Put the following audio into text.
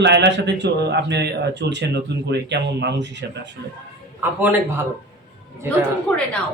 লায়লার সাথে আপনি চলছেন নতুন করে, কেমন মানুষ হিসাবে আসলে? আপু অনেক ভালো, যেটা নতুন করে না।